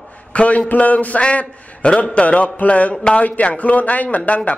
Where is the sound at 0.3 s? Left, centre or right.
Left.